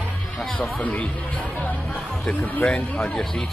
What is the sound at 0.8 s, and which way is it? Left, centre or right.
Speech, left.